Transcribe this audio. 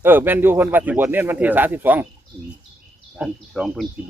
เออแม่นอยู่เพิ่นว่าสิบวชเณรวันที่32 32เพิ่นสิ